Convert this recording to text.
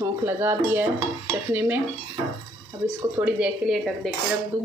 छौंक लगा दिया है चटनी में। अब इसको थोड़ी देर के लिए ढक दे के रख दूँ।